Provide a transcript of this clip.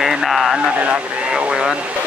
Nah, no te la creo, weón.